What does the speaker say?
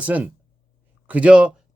그저